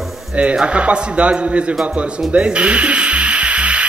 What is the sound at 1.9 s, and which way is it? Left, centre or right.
Music, right.